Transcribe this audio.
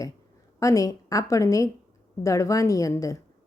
અને આપણને દળવાની અંદર.